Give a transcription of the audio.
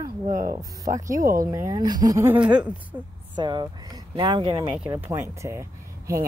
Well, fuck you, old man. So now I'm going to make it a point to hang